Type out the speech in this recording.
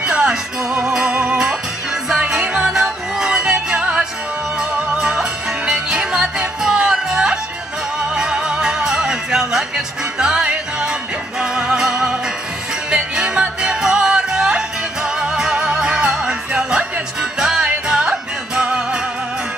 Тяжко, за Івана буде тяжко, мені мати ворожила, взяла кишку та й набила. Мені мати ворожила, взяла кишку та й набила.